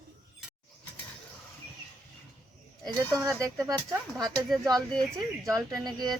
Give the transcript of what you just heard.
এই যে তোমরা দেখতে পাচ্ছ ভাতে যে জল দিয়েছি, জল টেনে গিয়ে।